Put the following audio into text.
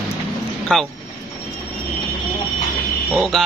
খাও। ও।